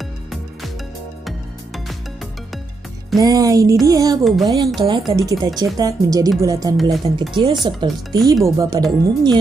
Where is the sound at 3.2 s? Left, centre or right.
Centre.